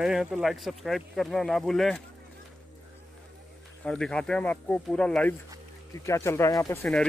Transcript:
नए हैं तो लाइक सब्सक्राइब करना ना भूलें। और दिखाते हैं हम आपको पूरा लाइव कि क्या चल रहा है यहाँ पे सिनेरियो।